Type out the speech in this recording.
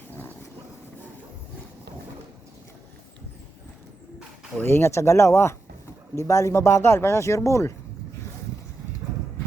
O, ingat sa galaw ah. Di bali mabagal, basta sure ball.